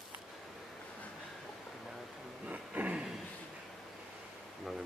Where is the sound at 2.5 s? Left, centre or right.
Right.